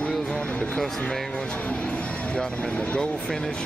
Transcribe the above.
Wheels on it, the custom made ones. Got them in the gold finish.